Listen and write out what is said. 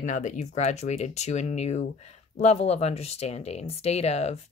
Now that you've graduated to a new level of understanding, state of.